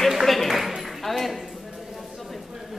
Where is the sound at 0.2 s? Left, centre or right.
Centre.